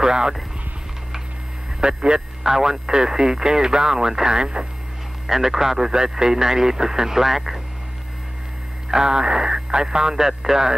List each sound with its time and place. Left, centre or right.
0.0 s speech: centre
1.8 s speech: right
5.2 s speech: centre
8.8 s speech: centre